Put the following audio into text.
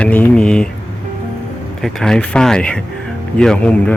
อันนี้มี คล้ายๆฝ้าย เยื่อหุ้มด้วย